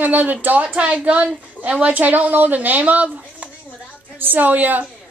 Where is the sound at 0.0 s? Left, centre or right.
Right.